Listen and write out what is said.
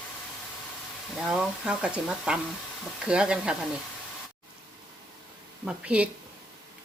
แล้วเฮาก็สิมาตำบักเขือกันค่ะบัดนี้ บักพริก